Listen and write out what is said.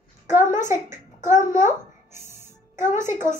¿Cómo se